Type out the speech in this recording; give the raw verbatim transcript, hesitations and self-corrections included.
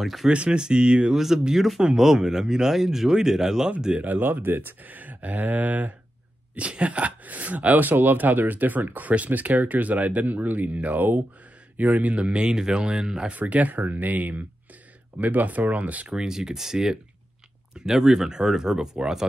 On Christmas Eve. It was a beautiful moment. I mean, I enjoyed it. I loved it. I loved it. Uh, yeah. I also loved how there was different Christmas characters that I didn't really know. You know what I mean? The main villain, I forget her name. Maybe I'll throw it on the screen so you could see it. Never even heard of her before. I thought